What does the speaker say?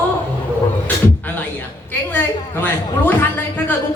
อะไรอ่ะ เจ๊งเลย ทำไม กูรู้ทันเลย ถ้าเกิดกู